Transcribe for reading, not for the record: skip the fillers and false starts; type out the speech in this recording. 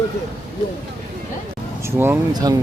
중앙상.